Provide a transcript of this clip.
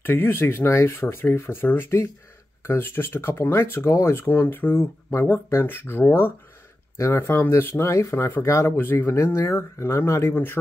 To use these knives for 3 for Thursday, because just a couple nights ago I was going through my workbench drawer and I found this knife and I forgot it was even in there, and I'm not even sure.